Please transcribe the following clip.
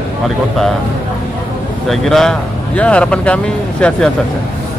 Wali Kota. Saya kira ya harapan kami sehat-sehat saja.